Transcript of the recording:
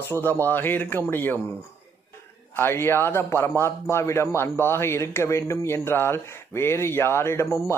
சாஸ்வதமாக இருக்க முடியும். அழியாத பரமாத்மாவிடம் அன்பாக இருக்க வேண்டும் என்றால் வேறு யாரிடமும்.